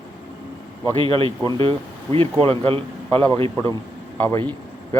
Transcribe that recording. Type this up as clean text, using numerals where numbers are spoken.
வகைகளைக் கொண்டு உயிர்க்கோளங்கள் பல வகைப்படும். அவை.